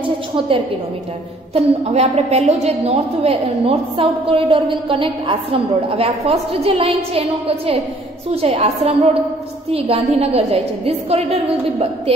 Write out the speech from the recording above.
છે 76 કિલોમીટર. તો હવે આપણે પહેલો જે North South corridor will connect Ashram Road. હવે આ ફર્સ્ટ જે લાઈન છે એનો છે શું છે? આશ્રમ રોડથી ગાંધીનગર જાય છે. This corridor will be